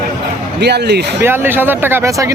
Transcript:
42। 42,000 টাকা। বেচা।